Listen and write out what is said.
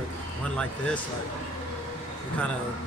One like this, like we kind of.